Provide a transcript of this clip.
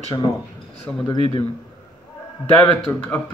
Samo da vidim, 9.